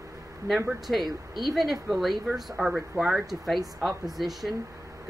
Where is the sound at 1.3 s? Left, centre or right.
Centre.